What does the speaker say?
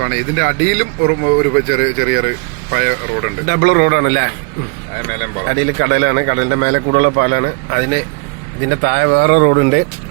ഇതിന്റെ അടിയിലും ഒരു ചെറിയൊരു പഴയ റോഡുണ്ട്. ഡബിൾ റോഡാണല്ലേ? അടിയിൽ കടലാണ്, കടലിന്റെ മേലെ കൂടെയുള്ള പാലാണ്. ഇതിന്റെ താഴെ വേറെ റോഡുണ്ട്.